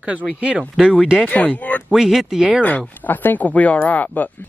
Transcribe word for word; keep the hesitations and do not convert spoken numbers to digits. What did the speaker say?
Because we hit him. Dude, we definitely, yeah, we hit the arrow. I think we'll be all right, but.